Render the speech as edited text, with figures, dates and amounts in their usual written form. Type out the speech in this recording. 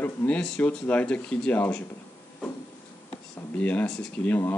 Nesse outro slide aqui de álgebra. Sabia, né? Vocês queriam